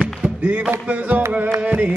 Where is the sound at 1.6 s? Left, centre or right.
Right.